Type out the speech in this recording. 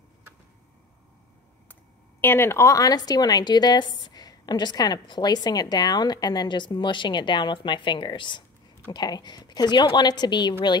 And in all honesty, when I do this, I'm just kind of placing it down and then just mushing it down with my fingers, okay? Because you don't want it to be really